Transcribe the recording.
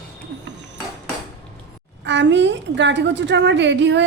আমি গাঠি কচুটা আমার রেডি হয়ে।